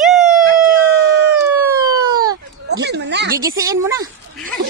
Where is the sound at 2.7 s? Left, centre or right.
Right.